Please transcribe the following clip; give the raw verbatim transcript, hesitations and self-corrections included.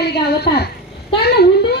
अवतार. कारण उंदूर.